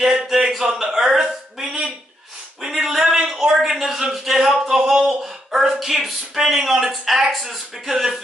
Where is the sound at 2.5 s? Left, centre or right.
Centre.